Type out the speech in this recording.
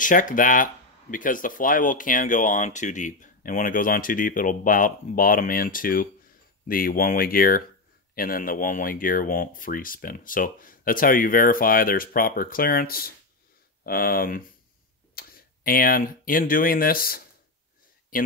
Check that, because the flywheel can go on too deep. And when it goes on too deep, it'll bottom into the one-way gear, and then the one-way gear won't free spin. So that's how you verify there's proper clearance. And in doing this, in